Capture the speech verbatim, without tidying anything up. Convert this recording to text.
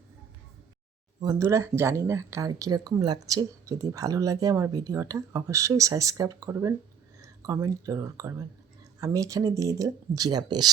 বন্ধুরা, জানি না কার কীরকম লাগছে, যদি ভালো লাগে আমার ভিডিওটা অবশ্যই সাবস্ক্রাইব করবেন, কমেন্ট জরুর করবেন। আমি এখানে দিয়ে দিলাম জিরা পেস্ট।